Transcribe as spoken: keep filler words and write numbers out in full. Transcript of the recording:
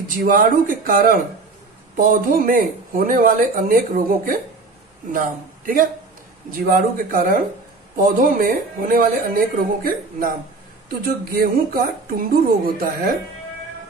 जीवाणु के कारण पौधों में होने वाले अनेक रोगों के नाम। ठीक है, जीवाणु के कारण पौधों में होने वाले अनेक रोगों के नाम। तो जो गेहूं का टुंडू रोग होता है।